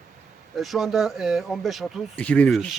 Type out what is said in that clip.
Şu anda 15-30 2100. Kişi.